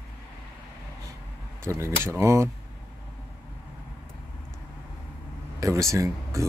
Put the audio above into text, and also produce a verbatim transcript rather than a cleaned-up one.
Turn ignition on. Everything good.